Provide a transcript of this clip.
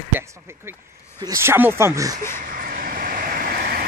Yeah, stop it, quick. Quick, let's chat 'em up, fam.